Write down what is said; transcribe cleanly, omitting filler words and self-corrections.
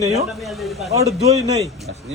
નહીં હો, અડધોય નહીં.